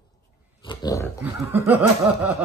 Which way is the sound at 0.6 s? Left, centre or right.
Centre.